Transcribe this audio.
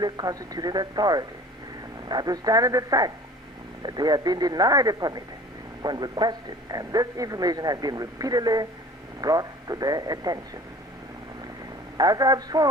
Constituted authority, notwithstanding the fact that they have been denied a permit when requested, and this information has been repeatedly brought to their attention. As I have sworn.